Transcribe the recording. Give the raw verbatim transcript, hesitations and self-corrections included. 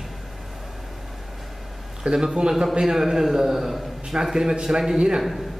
هذا مفهوم الفرق هنا ما بين، إيش معنى كلمة shrinking هنا؟